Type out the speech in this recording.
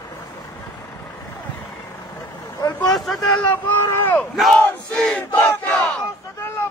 Il posto del lavoro non si tocca! Il posto del